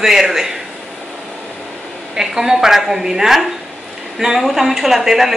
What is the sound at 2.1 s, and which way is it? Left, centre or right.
Speech, centre.